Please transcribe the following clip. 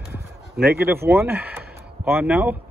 -1 on now.